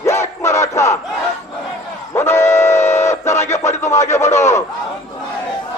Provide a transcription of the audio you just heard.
एक मराठा. मनोज जरांगे पाटील, तुम आगे बढ़ो.